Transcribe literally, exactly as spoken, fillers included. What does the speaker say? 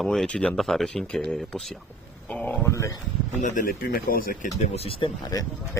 E ci diamo da fare finché possiamo. Olle. Una delle prime cose che devo sistemare è